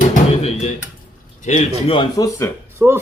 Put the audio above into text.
그래서 이제 제일 중요한 소스.